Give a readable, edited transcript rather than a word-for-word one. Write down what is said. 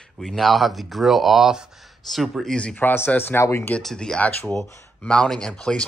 We now have the grill off. Super easy process. Now we can get to the actual mounting and placement.